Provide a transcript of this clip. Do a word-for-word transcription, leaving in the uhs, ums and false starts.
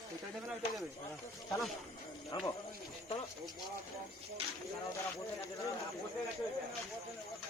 এটা যাবে না, ওইটা যাবে।